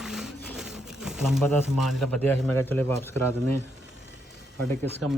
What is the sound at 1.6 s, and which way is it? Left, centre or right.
Speech, centre.